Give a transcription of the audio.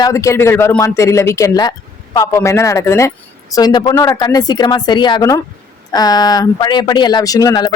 ஏதாவது கேள்விகள் வருமான்னு தெரியல. வீக்கெண்டில் பார்ப்போம் என்ன நடக்குதுன்னு. ஸோ இந்த பொண்ணோட கண்ணு சீக்கிரமாக சரியாகணும். பழையபடி எல்லா விஷயங்களும் நல்லபடி.